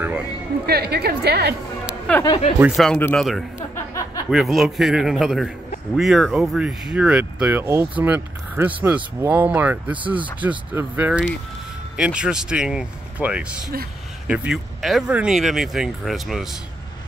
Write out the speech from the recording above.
Everyone. Here comes Dad. We found another. We have located another. We are over here at the Ultimate Christmas Walmart. This is just a very interesting place. If you ever need anything Christmas,